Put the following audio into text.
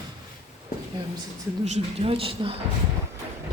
Я їм за це дуже вдячна.